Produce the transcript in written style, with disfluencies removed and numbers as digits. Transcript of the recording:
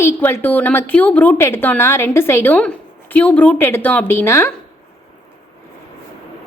Equal to நம்ம cube root எடுத்தோம்னா, ரெண்டு சைடும் கியூப் ரூட் எடுத்தோம் அப்படின்னா.